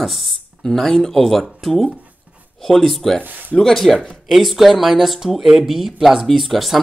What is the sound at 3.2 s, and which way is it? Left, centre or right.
Speech, right.